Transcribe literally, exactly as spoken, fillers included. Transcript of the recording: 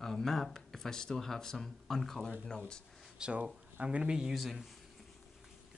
uh, map if I still have some uncolored nodes. So I'm gonna be using